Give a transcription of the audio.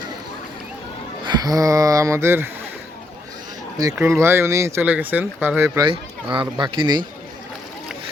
আমাদের জিকরুল ভাই উনি চলে গেছেন পার হয়ে প্রায়, আর বাকি নেই।